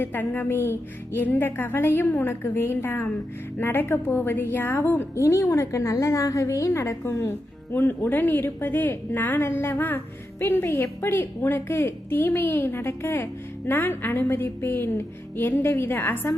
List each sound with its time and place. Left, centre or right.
0.0 s a woman's voice: left
5.1 s a woman's voice: left